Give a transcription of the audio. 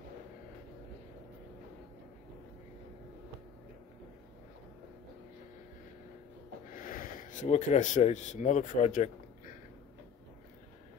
So what could I say? It's another project.